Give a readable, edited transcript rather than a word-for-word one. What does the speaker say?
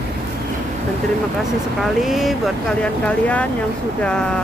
Dan terima kasih sekali buat kalian-kalian yang sudah